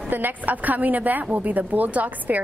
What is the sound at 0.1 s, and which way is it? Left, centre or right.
A woman's voice, right.